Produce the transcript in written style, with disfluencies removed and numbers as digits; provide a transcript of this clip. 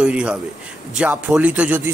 তৈরি হবে, যা ফলিত জ্যোতিষ।